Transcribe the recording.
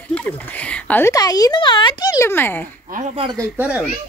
അത് കയ്യിന്ന് മാറ്റിയില്ലമ്മേ. ആകെപ്പാടത്തെ ഇത്രയേ ഉള്ളൂ.